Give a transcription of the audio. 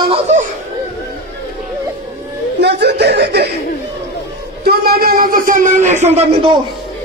ང་ཚོ་གནས་ཚུལ་དེ་རིགས་དེ་དུས་ནམ་ཡང་ང་ཚོ་སེམས་ནང་ལ་ཤོང་ཐབས་མི་འདུག།